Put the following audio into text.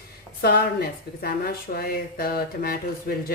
Sourness, because I'm not sure if the tomatoes will